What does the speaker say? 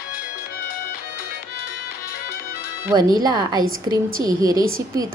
Vanilla आईस्क्रीमची he recipe.